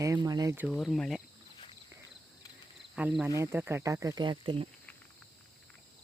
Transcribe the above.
ಮಳೆ, ಜೋರು ಮಳೆ. ಅಲ್ಲಿ ಮನೆ ಹತ್ರ ಕಟ್ಟಾಕಕ್ಕೆ ಆಗ್ತಿಲ್ಲ.